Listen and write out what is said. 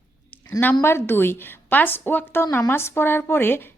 Number 2, 5 ওয়াক্ত নামাজ পড়ার পরে।